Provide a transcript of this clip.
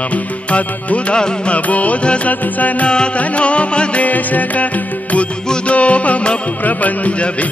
അദ്ഭുതാത്മബോധ സത്സനാതനോപദേശക ഉദ്ഭുതോപമ പ്രപഞ്ച.